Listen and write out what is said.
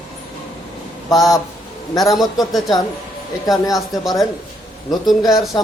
বা মেরামত করতে চান, এখানে আসতে পারেন নতুন গায়ের সামনে।